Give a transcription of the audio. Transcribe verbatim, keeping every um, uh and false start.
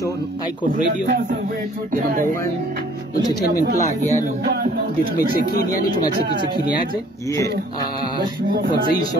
Icon Radio, the number one entertainment plug, yani ndio tumecheck in, yani tunacheki check in aje. Yeah. Uh, tuanze hii show.